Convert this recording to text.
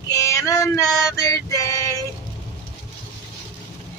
In another day.